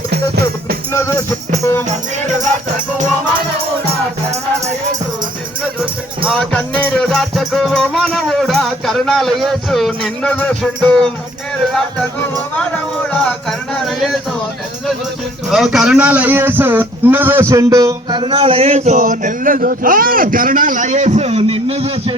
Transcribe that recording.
యేసు నిన్ను చూసిండు. ఆ కన్నీరు గార్చకు ఓ మానవుడా, కరుణాల యేసు నిన్ను చూసిండు. ఓ కరుణాల యేసు నిన్ను చూసిండు. కరుణాల యేసు నిన్ను చూసిండు. కరుణాల యేసు నిన్ను చూసిండు.